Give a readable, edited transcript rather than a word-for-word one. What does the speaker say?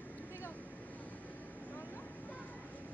Okay, go.